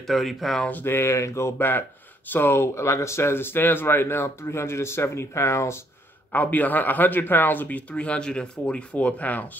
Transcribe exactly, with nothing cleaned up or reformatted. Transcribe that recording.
thirty pounds there and go back. So like I said, as it stands right now, three hundred seventy pounds. I'll be a hundred pounds will be three hundred forty-four pounds.